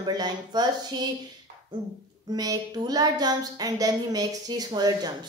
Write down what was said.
Number line. First he make two large jumps and then he makes three smaller jumps.